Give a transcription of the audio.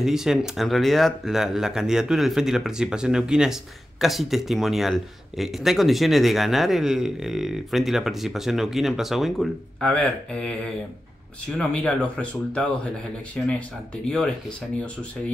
Dicen, en realidad la candidatura del Frente y la Participación Neuquina es casi testimonial. ¿Está en condiciones de ganar el Frente y la Participación Neuquina en Plaza Huincul? A ver, si uno mira los resultados de las elecciones anteriores que se han ido sucediendo,